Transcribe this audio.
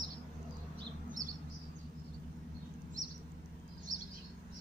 (no speech)